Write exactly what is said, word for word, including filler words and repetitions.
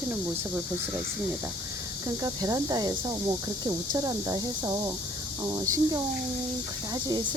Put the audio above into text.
모습을 볼 수가 있습니다. 그러니까 베란다에서 뭐 그렇게 웃절한다 해서 어, 신경 그다지.